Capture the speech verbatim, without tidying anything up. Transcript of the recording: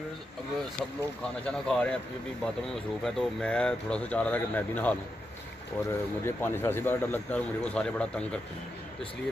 अब सब लोग खाना शाना खा रहे हैं, अपनी अपनी बातों में मसरूफ़ है, तो मैं थोड़ा सा चाह रहा था कि मैं भी नहा लूँ और मुझे पानी से वैसे बड़ा डर लगता है और मुझे वो सारे बड़ा तंग करते हैं, तो इसलिए।